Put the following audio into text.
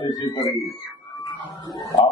Receive करेंगे।